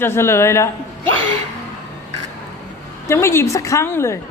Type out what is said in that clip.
จะเฉลยแล้ว ยังไม่หยิบสักครั้งเลย